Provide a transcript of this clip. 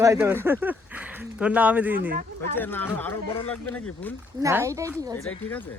ভাই, তোর নাম আমি দিইনি। হয়েছে না? আরো বড় লাগবে নাকি ফুল? না, এটাই ঠিক আছে। এটাই ঠিক আছে।